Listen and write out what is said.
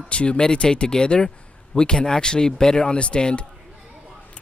To meditate together, we can actually better understand.